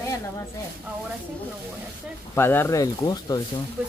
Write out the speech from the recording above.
Ahora sí lo voy a hacer. Para darle el gusto, decimos. Pues.